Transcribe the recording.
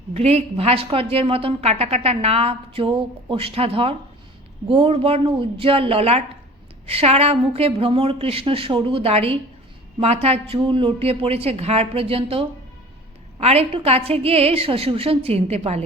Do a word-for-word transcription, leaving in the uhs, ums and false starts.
Greek ভাস্কর্যের মতন কাটা কাটা নাক, চোখ, ওষ্ঠাধর, গৌরবর্ণ উজ্জ্বল ললাট, সারা মুখে ভ্রমর কৃষ্ণ সরু দাড়ি, মাথার চুল লটিয়ে পড়েছে ঘাড় পর্যন্ত। আর একটু কাছে গিয়ে শশিভূষণ চিনতে পারলেন।